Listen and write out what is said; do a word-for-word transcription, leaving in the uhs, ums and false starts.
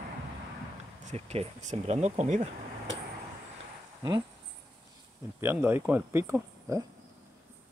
Así es que sembrando comida. ¿Mm? Limpiando ahí con el pico, ¿eh?